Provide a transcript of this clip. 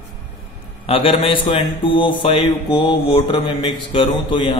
अगर मैं इसको N2O5 को वाटर में मिक्स करूं तो यहाँ।